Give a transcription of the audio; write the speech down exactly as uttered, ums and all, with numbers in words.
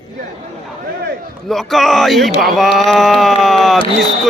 লকাই বাবা মিস।